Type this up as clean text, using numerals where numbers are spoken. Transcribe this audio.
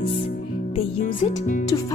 They use it to